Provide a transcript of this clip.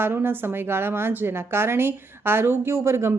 સમયગાળામાં, જેના કારણે આરોગ્ય ઉપર ગંભીર.